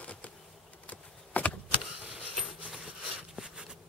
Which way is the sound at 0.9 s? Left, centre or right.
Left.